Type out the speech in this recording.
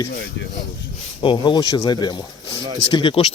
О, галоші знайдемо. Скільки коштує?